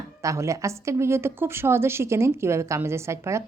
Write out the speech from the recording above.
তাহলে আজকের ভিডিওতে খুব সহজে শিখে নিন কীভাবে কামিজের সাইড ফাড়া।